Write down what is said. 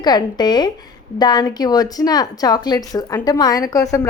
ఎందుకంటే దానికి వచ్చిన చాక్లెట్స్ అంటే మా ఆయన కోసం.